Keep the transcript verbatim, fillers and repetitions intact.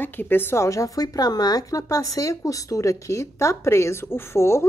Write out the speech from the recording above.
Aqui, pessoal, já fui pra máquina, passei a costura aqui, tá preso o forro.